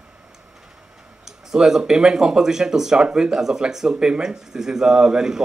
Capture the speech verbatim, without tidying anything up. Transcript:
So as a payment composition to start with, as a flexible payment, this is a very